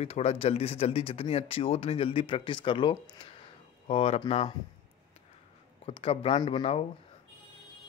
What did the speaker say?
थोड़ा जल्दी से जल्दी, जितनी अच्छी हो उतनी जल्दी प्रैक्टिस कर लो और अपना खुद का ब्रांड बनाओ।